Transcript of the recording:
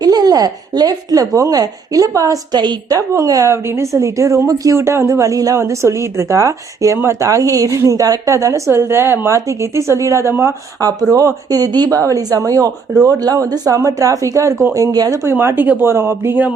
இல்ல இல்ல லெஃப்ட்ல போங்க, இல்லப்பா ஸ்ட்ரைட்டா போங்க அப்படின்னு சொல்லிட்டு ரொம்ப கியூட்டா வந்து வழியெல்லாம் வந்து சொல்லிட்டு இருக்கா. ஏம்மா தாயே, இது நீ கரெக்டா தானே சொல்ற, மாத்தி கீத்தி சொல்லிடாதம்மா. அப்புறம் இது தீபாவளி சமயம், ரோட்லாம் வந்து செம டிராஃபிக்கா இருக்கும், எங்கேயாவது போய் மாட்டிக்க போறோம் அப்படிங்கிற.